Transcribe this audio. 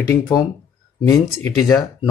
Form means it is a